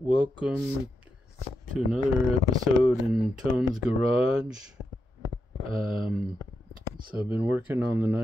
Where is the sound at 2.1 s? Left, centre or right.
Centre.